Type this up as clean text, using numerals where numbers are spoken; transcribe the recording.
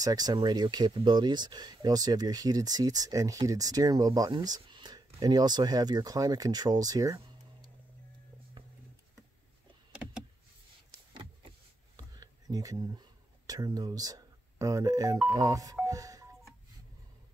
XM radio capabilities. You also have your heated seats and heated steering wheel buttons. And you also have your climate controls here. And you can turn those on and off.